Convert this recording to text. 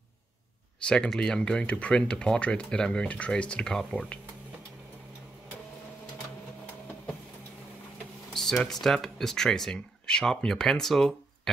Secondly, I'm going to print the portrait that I'm going to trace to the cardboard. Third step is tracing. Sharpen your pencil.